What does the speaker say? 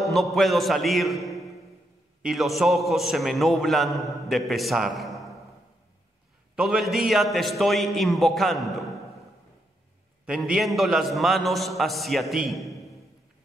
No puedo salir y los ojos se me nublan de pesar. Todo el día te estoy invocando, tendiendo las manos hacia ti.